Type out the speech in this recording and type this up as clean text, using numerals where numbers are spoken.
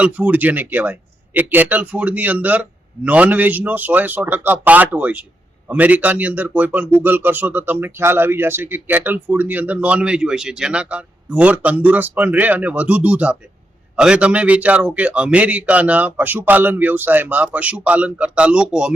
Food જેને કહેવાય, એ cattle ફૂડની અંદર નોનવેજનો 100% પાર્ટ હોય છે. અમેરિકાની અંદર કોઈ પણ ગૂગલ કરશો તો તમને ખ્યાલ આવી જશે કે કેટલ ફૂડની અંદર નોનવેજ હોય છે, જેના કારણે ઢોર તંદુરસ્ત પણ રહે અને વધુ દૂધ આપે. હવે તમે વિચારો કે અમેરિકાના પશુપાલન વ્યવસાયમાં પશુપાલન કરતા લોકો.